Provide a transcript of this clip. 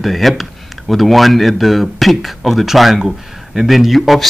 The hip, or the one at the peak of the triangle, and then you